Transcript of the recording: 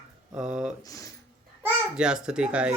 जे असतं ते काय?